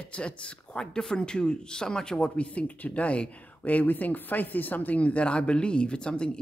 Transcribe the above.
It's quite different to so much of what we think today, where we think faith is something that I believe. It's something